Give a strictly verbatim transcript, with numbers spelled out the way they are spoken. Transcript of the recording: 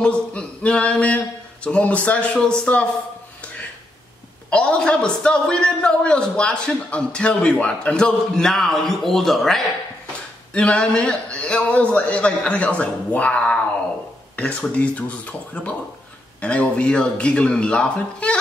You know what I mean? Some homosexual stuff. All type of stuff we didn't know we was watching until we watched. Until now, you older, right? You know what I mean? It was like, it like I think I was like, wow, that's what these dudes was talking about. And I over here giggling and laughing.